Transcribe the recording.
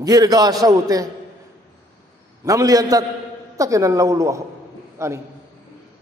Girgas ho te, hnam lian tak takin an lo luah a ni.